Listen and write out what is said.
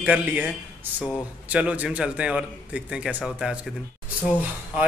कर ली है। सो चलो जिम चलते हैं और देखते हैं कैसा होता है आज के दिन। सो आज।